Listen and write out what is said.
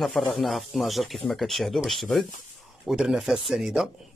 فرغناها في الطناجر كيف ما كتشاهدوا باش تبرد، ودرنا فيها السنيده.